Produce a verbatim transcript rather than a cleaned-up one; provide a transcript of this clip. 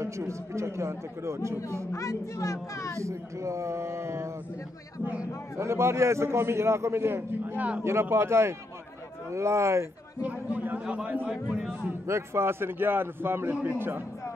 Chups, picture can't take it out, Chups. Anybody else to come in? You're not coming here? Yeah. You're not part time? Lie. Breakfast in the garden, family picture.